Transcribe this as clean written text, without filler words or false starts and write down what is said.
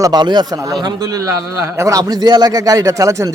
ভালোই আছেন? আলহামদুলিল্লাহ। আল্লাহ। এখন আপনি যে এলাকায় গাড়িটা চালাচ্ছেন।